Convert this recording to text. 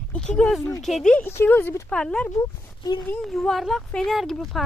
İki gözlü kedi, iki gözü bir parlar. Bu bildiğin yuvarlak fener gibi parlar.